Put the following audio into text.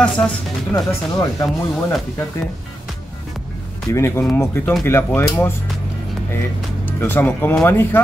Tazas, entró una taza nueva que está muy buena, fíjate, que viene con un mosquetón que la podemos, lo usamos como manija.